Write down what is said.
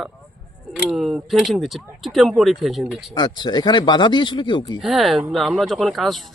Fencing দিচ্ছে, temporary fencing দিচ্ছে। আচ্ছা, এখানে বাধা দিয়েছিল কেউ কি? হ্যাঁ, আমরা যখন কাজ